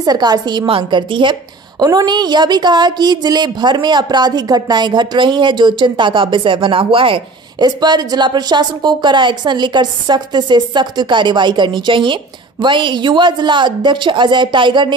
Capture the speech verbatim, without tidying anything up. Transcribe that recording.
सरकार से मांग करती है। उन्होंने यह भी कहा कि जिले भर में आपराधिक घटनाएं घट रही हैं, जो चिंता का विषय बना हुआ है। इस पर जिला प्रशासन को कड़ा एक्शन लेकर सख्त से सख्त कार्रवाई करनी चाहिए। वहीं युवा जिला अध्यक्ष अजय टाइगर ने।